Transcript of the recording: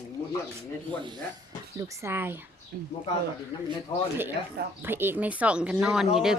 ลูกชาย พระเอกในซ่องก็นอนอยู่เด้อ